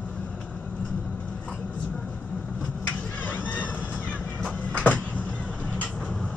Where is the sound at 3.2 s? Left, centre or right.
Left.